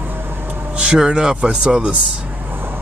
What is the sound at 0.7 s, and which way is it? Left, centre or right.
Speech, centre.